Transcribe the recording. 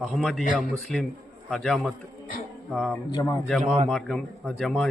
అహ్మదియా ముస్లిం అజామత్ జమా మార్గం జమా.